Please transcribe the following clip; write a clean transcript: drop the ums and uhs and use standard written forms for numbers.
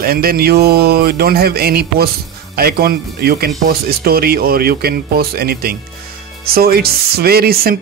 And then you don't have any post icon, you can post story or you can post anything. So it's very simple.